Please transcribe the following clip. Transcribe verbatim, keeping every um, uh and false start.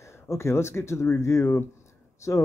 Okay, let's get to the review. So.